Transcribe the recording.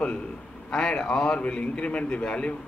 Add R will increment the value.